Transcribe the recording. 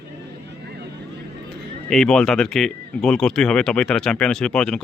এই বল তাদেরকে গোল করতেই হবে, তবেই তারা চ্যাম্পিয়নের শিরোপা অর্জন।